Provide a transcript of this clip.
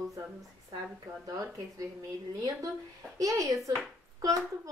Usando, vocês sabem que eu adoro, que é esse vermelho lindo. E é isso. Quanto